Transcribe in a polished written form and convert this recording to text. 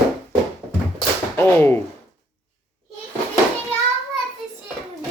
Oh. Hiçbir şey olmadı şimdi.